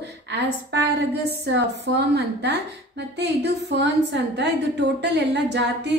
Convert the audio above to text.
ಆಸ್ಪ್ಯಾರಗಸ್ firm ಅಂತ, ಮತ್ತೆ ಇದು ಫರ್ನ್ಸ್ ಅಂತ. ಇದು ಟೋಟಲ್ ಎಲ್ಲ ಜಾತಿ.